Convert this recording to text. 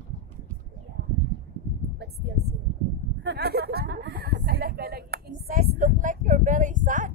Yeah. But still single. Talaga lagi. Sis, look like you're very sad.